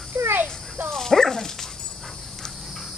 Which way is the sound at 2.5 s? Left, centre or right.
Centre.